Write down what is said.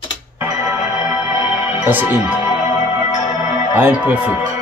That's the end. I am perfect.